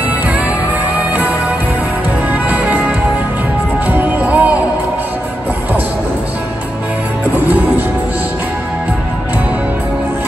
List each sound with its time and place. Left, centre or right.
2.3 s music: right
7.4 s music: right